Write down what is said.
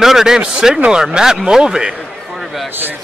Notre Dame signaler, Matt Mulvey. Quarterback.